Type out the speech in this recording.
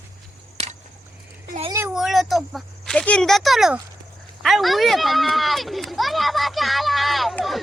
લેલી ઓલો તો લેકિન જતો લો. આ ઉએ. અરે.